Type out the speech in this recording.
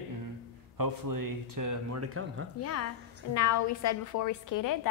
And hopefully to more to come, huh? Yeah. And now we said before we skated that.